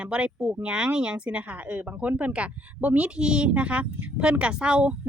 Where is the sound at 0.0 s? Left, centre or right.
Right.